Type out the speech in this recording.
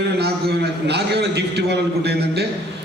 నాకేమైనా గిఫ్ట్ ఇవ్వాలనుకుంటే ఏంటంటే.